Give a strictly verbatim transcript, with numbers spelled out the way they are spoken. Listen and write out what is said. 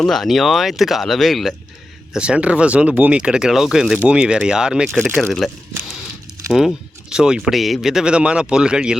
வந்து அநியாயத்துக்கு அளவே இல்லை. இந்த சென்டர் ஃபர்ஸ்ட் வந்து பூமி கெடுக்கிற அளவுக்கு இந்த பூமி வேறு யாருமே கெடுக்கிறது இல்லை. ம் ஸோ இப்படி விதவிதமான பொருள்கள்.